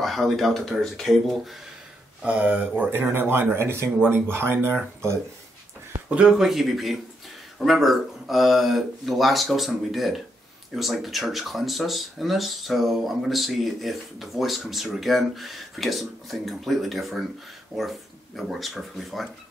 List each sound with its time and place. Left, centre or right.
0.0 s speech: centre
2.2 s speech: centre
6.0 s speech: centre